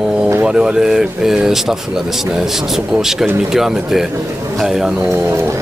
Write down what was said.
我々、スタッフがですね、そこをしっかり見極めて、はい。